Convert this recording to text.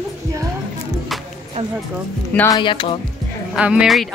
Yeah. I'm her girlfriend. No, yeah, I'm married.